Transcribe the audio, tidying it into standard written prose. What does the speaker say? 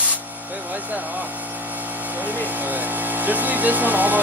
Wait, why is that off? What do you mean? Okay. Just leave this one all the way.